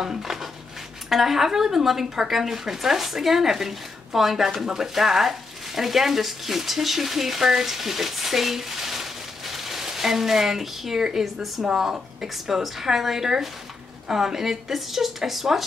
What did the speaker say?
And I have really been loving Park Avenue Princess again. I've been falling back in love with that. And again, just cute tissue paper to keep it safe. And then here is the small exposed highlighter. And this is just, I swatched